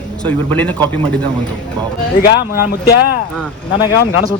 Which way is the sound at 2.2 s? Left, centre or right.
Left.